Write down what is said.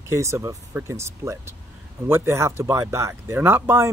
Case of a freaking split and what they have to buy back. They're not buying.